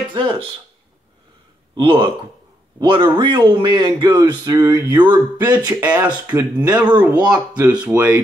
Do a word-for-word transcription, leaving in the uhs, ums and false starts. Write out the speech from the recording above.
This. Look, what a real man goes through, your bitch ass could never walk this way.